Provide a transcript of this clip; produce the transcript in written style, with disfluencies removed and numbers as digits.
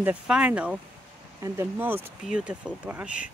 The final and the most beautiful brush.